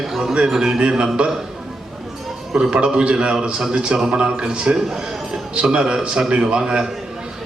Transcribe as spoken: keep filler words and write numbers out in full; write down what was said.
வந்து என்னுடைய இனிய நண்பர். ஒரு பட பூஜையில் அவரை சந்தித்த ரொம்ப நாள் கழிச்சு சொன்னார், சார் நீங்கள் வாங்க.